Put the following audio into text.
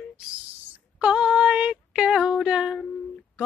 Kaikkeuden.